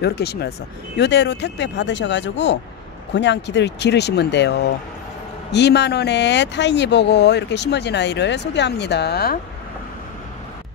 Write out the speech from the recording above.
요렇게 심어서 요대로 택배 받으셔가지고 그냥 기르시면 돼요. 2만원에 타이니버거 이렇게 심어진 아이를 소개합니다.